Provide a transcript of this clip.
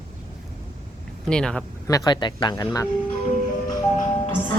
นี่นะครับ ไม่ค่อยแตกต่างกันมาก